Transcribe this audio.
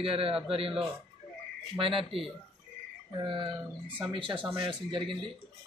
గారి ఆధ్వర్యంలో మైనార్టీ సమీక్షా సమావేశం జరిగింది.